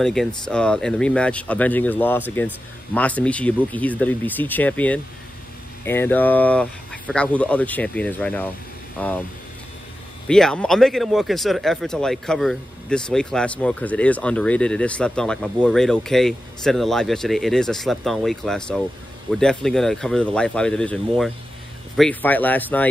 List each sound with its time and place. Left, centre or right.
0.0 s speech: centre
10.2 s speech: centre